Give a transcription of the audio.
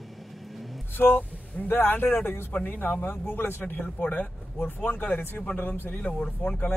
So இந்த Android auto use பண்ணி நாம கூகுள் அசிஸ்டன்ட் ஹெல்ப்போட ஒரு ஃபோன் காலை ரிசீவ் பண்ணுறதும் சரி, இல்லை ஒரு ஃபோன் காலை.